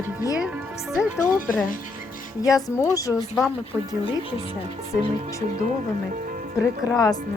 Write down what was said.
Є все добре. Я зможу з вами поділитися цими чудовими, прекрасними.